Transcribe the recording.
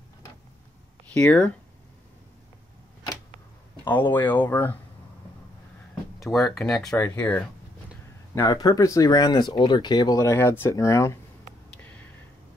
Here, all the way over to where it connects right here. Now I purposely ran this older cable that I had sitting around.